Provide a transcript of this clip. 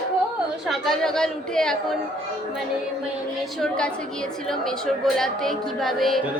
সকাল সকাল উঠে এখন মানে মেশোর কাছে গিয়েছিল, মেশোর গোলাতে কিভাবে।